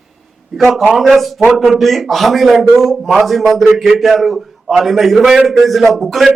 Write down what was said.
ఇక కాంగ్రెస్ 420 హామీలంటూ మాజీ మంత్రి కేటీఆర్ నిన్న 27 పేజీల బుక్లెట్.